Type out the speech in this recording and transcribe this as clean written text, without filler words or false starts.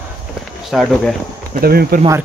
Start हो गया। But अभी ऊपर।